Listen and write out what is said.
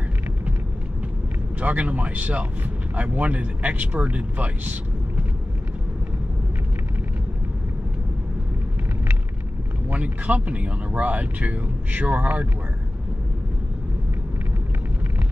Talking to myself. I wanted expert advice. I wanted company on the ride to Shore Hardware.